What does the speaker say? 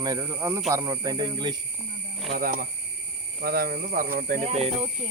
ഒന്ന് പറഞ്ഞു കൊടുത്ത അതിന്റെ ഇംഗ്ലീഷ്. മദാമ, മദാമ ഒന്ന് പറഞ്ഞു കൊടുത്ത അതിന്റെ പേര്.